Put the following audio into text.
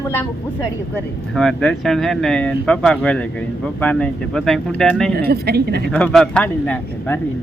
લાંબુ પૂછડિયું કરે. અમારે દર્શન છે ને એને પપ્પા ગોળે કરીને પપ્પા નહીં તે પતંગ ઉડે નહીં ને પપ્પા ફાડી નાખે, ભાંગી.